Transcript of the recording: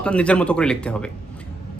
আপনার নিজের মতো করে লিখতে হবে।